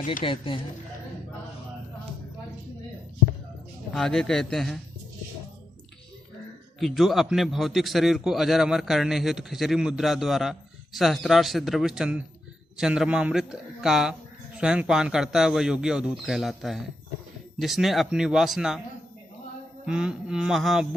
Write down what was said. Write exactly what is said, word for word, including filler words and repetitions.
आगे कहते हैं आगे कहते हैं कि जो अपने भौतिक शरीर को अजर अमर करने हेतु खिचड़ी मुद्रा द्वारा सहस्त्रार से द्रवित चंद चंद्रमामृत का स्वयं पान करता है वह योगी अवधूत कहलाता है। जिसने अपनी वासना महा।